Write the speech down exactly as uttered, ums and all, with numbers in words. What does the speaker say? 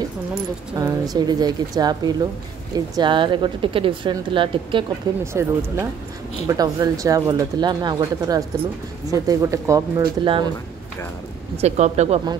ସେଇଠି ଯାଇକି ଚା ପିଇଲୁ। ଏ ଚାରେ ଗୋଟେ ଟିକେ ଡିଫରେଣ୍ଟ ଥିଲା, ଟିକେ କଫି ମିଶାଇ ଦେଉଥିଲା, ବଟ୍ ଓଭରାଲ୍ ଚା ଭଲ ଥିଲା। ଆମେ ଆଉ ଗୋଟେ ଥର ଆସିଥିଲୁ, ସେଥିରେ ଗୋଟେ କପ୍ ମିଳୁଥିଲା। ସେ କପ୍ଟାକୁ ଆପଣ।